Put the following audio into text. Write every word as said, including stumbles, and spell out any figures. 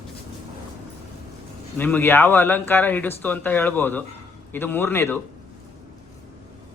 ನಿಮಗೆ ಯಾವ ಅಲಂಕಾರ ಹಿಡಿಸ್ತು ಅಂತ ಹೇಳ್ಬೋದು. ಇದು ಮೂರನೇದು.